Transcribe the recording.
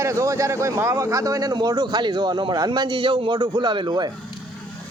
જોવો જ્યારે કોઈ માવા ખાતો હોય ને એનું મોઢું ખાલી જોવા ન મળે, હનુમાનજી જેવું મોઢું ફૂલાવેલું હોય.